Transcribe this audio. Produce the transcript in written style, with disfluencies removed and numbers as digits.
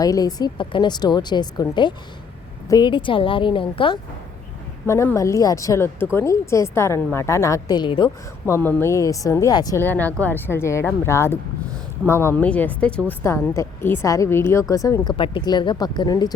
Oil వేసి పక్కన store చేసుకుంటే వేడి చల్లారినాక మనం మళ్ళీ అరిసెలు ఒత్తుకొని చేస్తారనమాట. నాకు తెలీదు, మా మమ్మీ చేస్తుంది. యాక్చువల్గా నాకు అరిసెలు చేయడం రాదు, మా మమ్మీ చేస్తే చూస్తా అంతే. ఈసారి వీడియో కోసం ఇంకా పర్టికులర్గా పక్క నుండి.